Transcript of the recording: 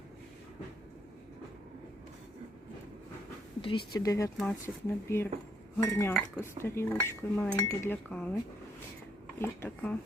219 набір горнятко з тарілочкою, маленьке для кави. І така.